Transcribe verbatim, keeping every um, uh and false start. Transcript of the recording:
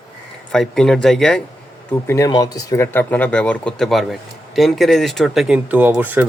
Five পিনের জায়গায় two পিনের মাউথ স্পিকারটা আপনারা ব্যবহার করতে পারবেন। টেন কে রেজিস্টরটা কিন্তু অবশ্যই।